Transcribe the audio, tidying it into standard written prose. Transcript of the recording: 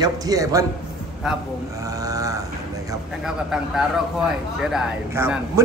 ยบที่ให้เพิ่น ครับผม นะครับ แฟนคลับก็ตั้งตารอคอย เสียดาย ครับ นั่น มื้อ